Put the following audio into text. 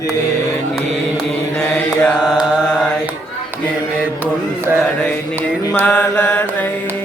நீ நினையாய் நிமிர் புன்சடை நின்மலனை.